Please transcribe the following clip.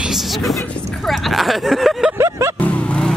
Jesus Christ.